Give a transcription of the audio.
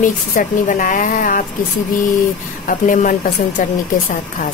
Mix चटनी बनाया है, आप किसी भी अपने मनपसंद चटनी के साथ खा।